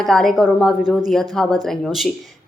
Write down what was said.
કાર્યકરોમાં વિરોધ યથાવત રહ્યો છે.